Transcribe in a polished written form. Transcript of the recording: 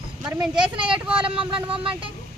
మరి మేము చేసిన ఎటు పోవాలి మమ్మల్ని పొమ్మంటే?